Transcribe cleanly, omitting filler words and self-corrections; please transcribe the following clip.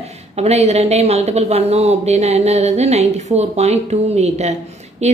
அப்படின்னா இது ரெண்டையும் மல்டிபிள் பண்ணோம் அப்படின்னா என்ன வருது? 94.2 மீட்டர்.